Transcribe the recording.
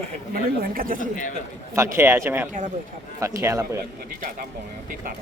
มันไม่เหมือนกันจะสิ ฝักแคใช่ไหมครับ แค่ระเบิดครับ ฝักแคระเบิด เหมือนที่จ่าตั้มบอกนะครับที่ตัด